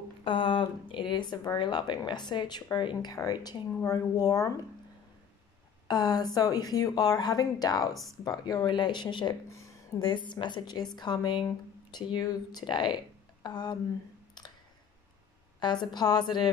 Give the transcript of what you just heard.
It is a very loving message, very encouraging, very warm. So if you are having doubts about your relationship, this message is coming to you today as a positive.